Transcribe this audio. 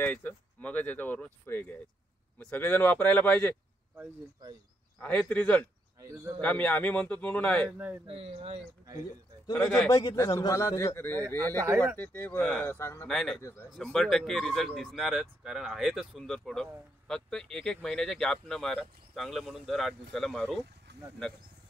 द्यायचं, मगच याच्यावरून स्प्रे घ्यायचं. मग सगळेजण वापरायला पाहिजे. पाहिजे. आहेत रिझल्ट का? आम्ही म्हणतो म्हणून आहे. नाही. फरक तुम्ही जे आहे. बघितलं समजा तुम्हाला जे रिअलिटी वाटते ते सांगणं पण नाही. गरजेचं आहे. 100% रिझल्ट दिसणारच, कारण आहेतच सुंदर प्रोडक्ट. फक्त एक एक महिन्याच्या गॅप न मारा, चांगलं म्हणून दर 8 दिवसाला मारू नका.